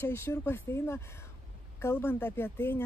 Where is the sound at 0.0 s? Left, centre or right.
Centre.